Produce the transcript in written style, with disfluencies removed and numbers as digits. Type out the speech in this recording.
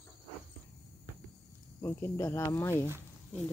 Mungkin udah lama ya. Ini.